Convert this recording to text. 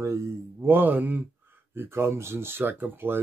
21, he comes in second place.